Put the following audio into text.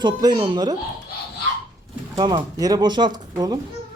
Toplayın onları. Tamam. Yere boşalt oğlum.